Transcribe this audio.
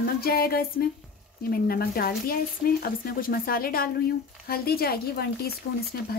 नमक जाएगा इसमें, ये मैंने नमक डाल दिया इसमें। अब इसमें कुछ मसाले डाल रही हूँ। हल्दी जाएगी 1 टीस्पून इसमें।